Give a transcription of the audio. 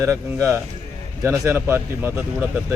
రకంగా జనసేన పార్టీ మద్దతు కూడా పెద్ద